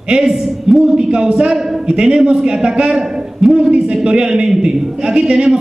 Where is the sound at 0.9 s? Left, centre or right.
Centre.